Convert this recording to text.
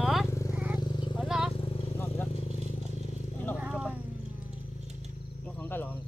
Nó không cái lò.